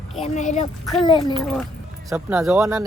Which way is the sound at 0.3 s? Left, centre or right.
Left.